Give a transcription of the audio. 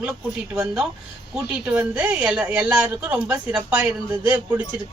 கூட்டிட்டு வந்தோம். கூட்டிட்டு வந்து எல்லாருக்கும் ரொம்ப சிறப்பாக இருந்தது, பிடிச்சிருக்கு.